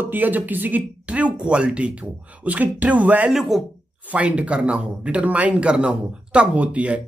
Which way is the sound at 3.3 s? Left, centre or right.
Centre.